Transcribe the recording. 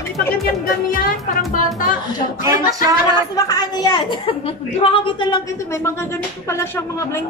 May paganyan-ganyan, parang bata. And shout out, Kasi baka ano yan. Grabe talaga ito. May mga ganito pala siyang mga bling.